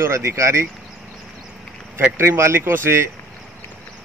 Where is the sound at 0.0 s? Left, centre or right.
Right.